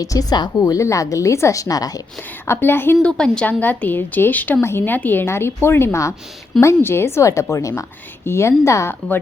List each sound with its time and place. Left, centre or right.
0.0 s a woman's voice: left
2.5 s speech: left
3.0 s a woman's voice: centre
3.6 s a woman's voice: left